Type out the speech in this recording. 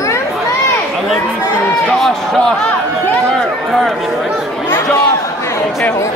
I love you too. Josh, Josh, Kurt, Kurt, Josh. Okay, hold.